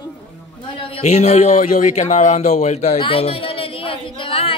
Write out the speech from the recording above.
No lo vio. Y no, yo vi que andaba dando vueltas y todo. No, yo le dije, si te vas a